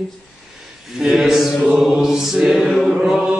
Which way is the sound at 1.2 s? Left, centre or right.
Centre.